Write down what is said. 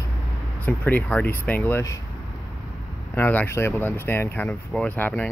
Some pretty hearty Spanglish, and I was actually able to understand kind of what was happening.